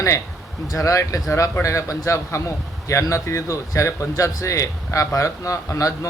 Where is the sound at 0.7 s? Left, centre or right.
Left.